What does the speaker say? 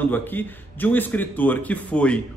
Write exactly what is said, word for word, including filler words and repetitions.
Aqui de um escritor que foi